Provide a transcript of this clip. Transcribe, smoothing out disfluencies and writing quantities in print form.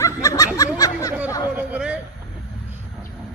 I told you you was gonna throw it over there.